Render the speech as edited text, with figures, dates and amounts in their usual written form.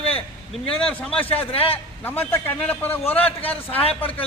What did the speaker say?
ನಿಮ್ಗೆ ಏನಾದ್ರು ಸಮಸ್ಯೆ ಆದ್ರೆ ನಮ್ಮಂತ ಕನ್ನಡ ಪರ ಹೋರಾಟಗಾರ ಸಹಾಯ ಪಡ್ಕೊಳ್ಳಿ.